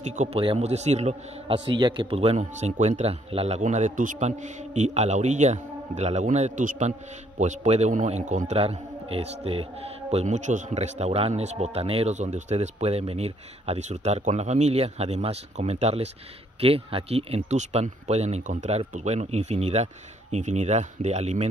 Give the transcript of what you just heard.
Podríamos decirlo así, ya que pues bueno, se encuentra la laguna de Tuxpan y a la orilla de la laguna de Tuxpan pues puede uno encontrar pues muchos restaurantes, botaneros donde ustedes pueden venir a disfrutar con la familia. Además, comentarles que aquí en Tuxpan pueden encontrar pues bueno, infinidad de alimentos.